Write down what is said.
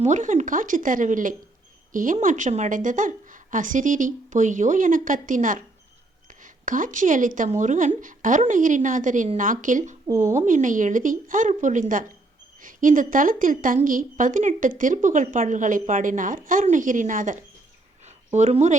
முருகன் காட்சி தரவில்லை. ஏமாற்றம் அடைந்ததால் அசிரீரி பொய்யோ என கத்தினார். காட்சி அளித்த முருகன் அருணகிரிநாதரின் நாக்கில் ஓம் என எழுதி அருள் புரிந்தார். இந்த தலத்தில் தங்கி 18 திருப்புகழ் பாடல்களை பாடினார் அருணகிரிநாதர். ஒருமுறை.